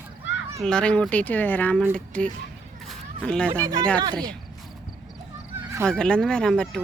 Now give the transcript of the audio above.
പിള്ളേരെയും കൂട്ടിയിട്ട് വരാൻ വേണ്ടിയിട്ട് നല്ലതാണ്. രാത്രി, പകലൊന്നും വരാൻ പറ്റൂല.